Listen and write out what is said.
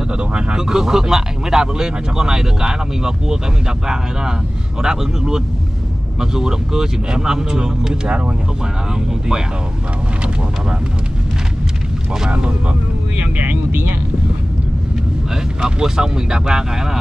Ở đâu 22 Khựng khựng khựng lại mới đạp được lên. Con này được cái là mình vào cua cái mình đạp ga cái là nó đáp ứng được luôn. Mặc dù động cơ chỉ 1.5 thôi, nó chưa biết giá đâu anh ạ. Không phải là thông tin khỏe. Báo là có giá bán thôi. Có bán thôi vâng. Em để anh một tí nhá. Đấy, vào cua xong mình đạp ga cái là.